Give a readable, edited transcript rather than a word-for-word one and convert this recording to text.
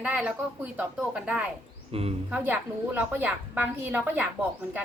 ได้แล้วก็คุยตอบโต้กันได้ อืม เขาอยากรู้เราก็อยากบางทีเราก็อยากบอกเหมือนกัน